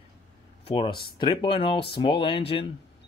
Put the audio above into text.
For a 3.0 small engine.